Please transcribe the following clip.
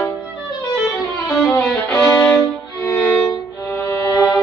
(no speech)